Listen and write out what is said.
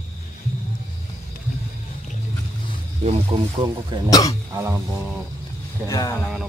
Ya muga-muga engko gak enek alang apa gak enek alangan.